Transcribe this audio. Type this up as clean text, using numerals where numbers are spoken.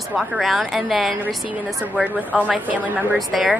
Walk around and then receiving this award with all my family members there.